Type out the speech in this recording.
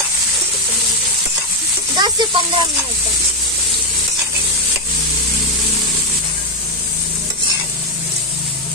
10 से 15 मिनट तक।